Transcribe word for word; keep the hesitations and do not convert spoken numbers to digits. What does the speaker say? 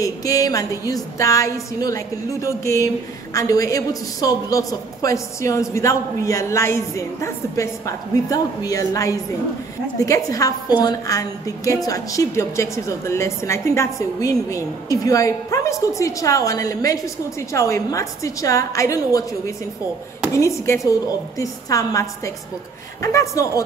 A game and they used dice, you know, like a Ludo game, and they were able to solve lots of questions without realizing. That's the best part, without realizing. They get to have fun and they get to achieve the objectives of the lesson. I think that's a win-win. If you are a primary school teacher or an elementary school teacher or a maths teacher, I don't know what you're waiting for. You need to get hold of this Star Maths textbook. And that's not all.